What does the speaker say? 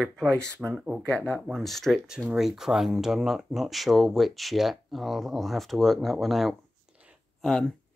Replacement or get that one stripped and re-chromed. I'm not sure which yet. I'll have to work that one out.